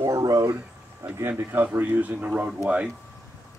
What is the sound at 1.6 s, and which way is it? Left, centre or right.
Speech, right.